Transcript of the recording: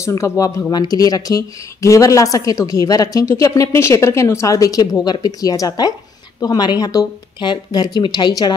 का वो आप भगवान के लिए रखें। घेवर ला सके तो घेवर रखें, क्योंकि अपने अपने क्षेत्र के अनुसार देखिए भोग अर्पित किया जाता है। तो हमारे यहाँ तो खैर घर की मिठाई चढ़ा।